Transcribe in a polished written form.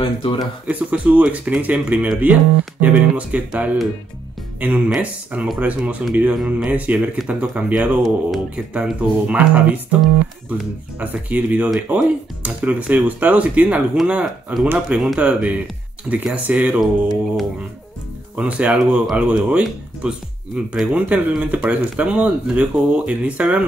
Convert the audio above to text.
Aventura. Esto fue su experiencia en primer día. Ya veremos qué tal en un mes. A lo mejor hacemos un video en un mes y a ver qué tanto ha cambiado o qué tanto más ha visto. Pues hasta aquí el video de hoy. Espero que les haya gustado. Si tienen alguna pregunta de qué hacer o no sé, algo de hoy, pues pregunten, realmente para eso estamos. Les dejo en Instagram.